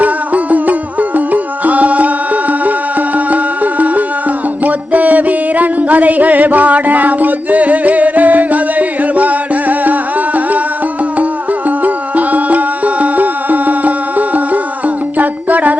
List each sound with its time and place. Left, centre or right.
0.0 s music: right
4.6 s a sound: right
11.8 s music: right